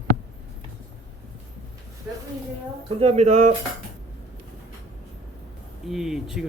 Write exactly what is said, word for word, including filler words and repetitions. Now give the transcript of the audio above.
몇 분이세요? 혼자입니다. 이 지금.